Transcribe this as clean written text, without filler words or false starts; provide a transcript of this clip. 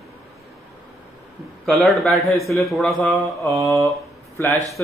Coloured bat है इसलिए थोड़ा सा फ्लैश से।